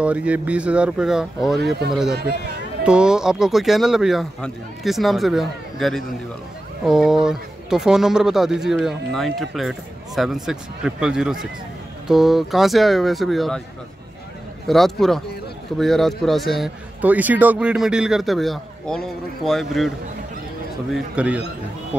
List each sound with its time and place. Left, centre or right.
0.0 s speech: centre
1.6 s speech: right
2.8 s speech: centre
14.7 s speech: centre
20.9 s speech: centre